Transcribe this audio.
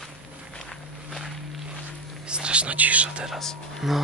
Straszna cisza teraz. No.